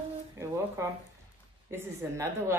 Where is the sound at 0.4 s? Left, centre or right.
Centre.